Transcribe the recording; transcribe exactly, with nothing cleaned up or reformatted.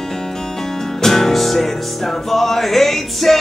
You said it's time for hating.